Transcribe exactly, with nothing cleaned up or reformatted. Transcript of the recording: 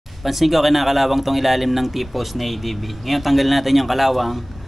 Pansin ko kinakalawang tong ilalim ng T-post na A D B. Ngayon tanggal natin yung kalawang.